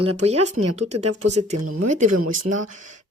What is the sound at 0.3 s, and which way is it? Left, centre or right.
Speech, right.